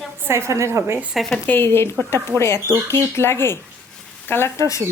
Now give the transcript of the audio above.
সাইফানের হবে। সাইফানকে এই রেইনকোটটা পরে এত কিউট লাগে, কালারটাও সুন্দর।